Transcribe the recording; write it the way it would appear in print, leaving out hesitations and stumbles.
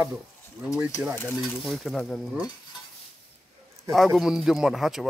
Mmadụ wee nwee ike na-aga n'iru. Nwee ike na-aga n'ihu. Agụ m ndị mmadụ ha chọba.